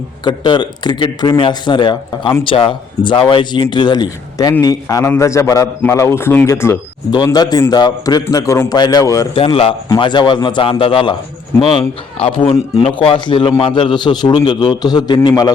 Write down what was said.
कट्टर क्रिकेटप्रेमी असणाऱ्या आमच्या जावायची एंट्री झाली. त्यांनी आनंदाच्या भरात मला उचलून घेतलं. दोनदा तीनदा प्रयत्न करून पाहिल्यावर त्यांना माझ्या वजनाचा अंदाज आला. मग आपण नको असलेलं मांजर जसं सोडून देतो तसं त्यांनी मला.